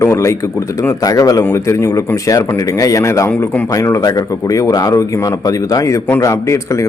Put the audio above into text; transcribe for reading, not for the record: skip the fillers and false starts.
ஒரு லைக் கொடுத்துட்டு இந்த தகவலை உங்களுக்கு தெரிஞ்சவங்களுக்கும் ஷேர் பண்ணிடுங்க. ஏன்னா இது அவங்களுக்கும் பயனுள்ளதாக இருக்கக்கூடிய ஒரு ஆரோக்கியமான பதிவு தான். இது போன்ற அப்டேட்ஸ்கள் நீங்கள்.